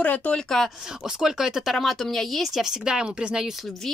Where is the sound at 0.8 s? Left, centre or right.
Centre.